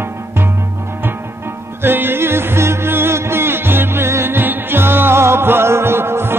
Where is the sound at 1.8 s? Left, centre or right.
Right.